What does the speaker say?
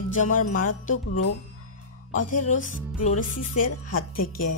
জমার মারাত্মক রোগ অথেরোস্ক্লেরোসিসের হাত থেকে।